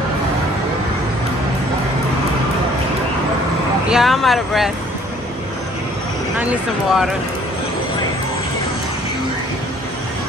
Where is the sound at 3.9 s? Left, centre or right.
Centre.